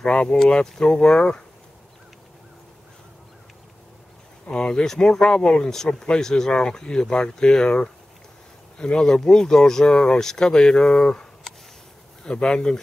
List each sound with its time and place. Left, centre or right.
0.1 s speech: centre
4.5 s speech: centre
12.3 s speech: centre